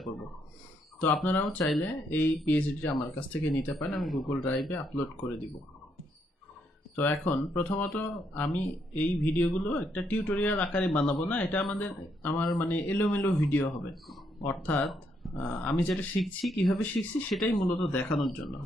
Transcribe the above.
করব। তো আপনারাও চাইলে এই পিএইচডিটা আমার কাছ থেকে নিতে পারেন, আমি গুগল ড্রাইভে আপলোড করে দিব। তো এখন প্রথমত আমি এই ভিডিওগুলো একটা টিউটোরিয়াল আকারে বানাবো না, এটা আমার মানে এলোমেলো ভিডিও হবে, অর্থাৎ আমি যেটা শিখছি, কিভাবে শিখছি সেটাই মূলত দেখানোর জন্য।